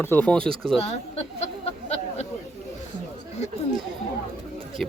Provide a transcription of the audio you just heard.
Телефон щось сказати. Такі.